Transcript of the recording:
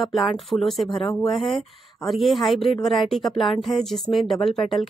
Plant फूलों से भरा हुआ है और ये हाइब्रिड वैरायटी का प्लांट है जिसमें डबल पेटल।